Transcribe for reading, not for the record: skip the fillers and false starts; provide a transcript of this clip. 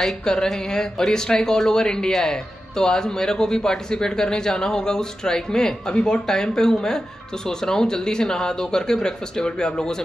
Strike कर रहे हैं और ये strike all over India है, तो आज मेरे को भी पार्टिसिपेट करने जाना होगा उस स्ट्राइक में। अभी बहुत टाइम पे हूँ मैं, तो सोच रहा हूँ जल्दी से नहा धो करके ब्रेकफास्ट टेबल पे आप लोगों से।